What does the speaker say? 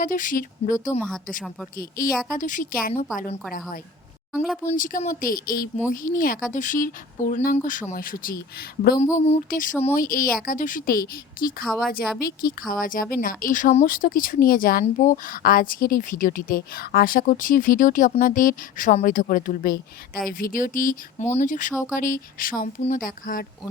একাদশীর ব্রত মাহাত্ম্য সম্পর্কে, এই একাদশী কেন পালন করা হয়? বাংলা পঞ্জিকা মতে এই মোহিনী একাদশীর পূর্ণাঙ্গ সময়সূচি, ব্রহ্ম মুহূর্তের সময় এই একাদশীতে কি খাওয়া যাবে, কি খাওয়া যাবে না, এই সমস্ত কিছু নিয়ে জানবো আজকের এই ভিডিওটিতে। আশা করছি ভিডিওটি আপনাদের সমৃদ্ধ করে তুলবে, তাই ভিডিওটি মনোযোগ সহকারে সম্পূর্ণ দেখার।